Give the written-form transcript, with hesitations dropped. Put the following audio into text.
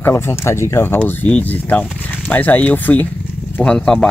Aquela vontade de gravar os vídeos e tal. Mas aí eu fui empurrando com a barriga.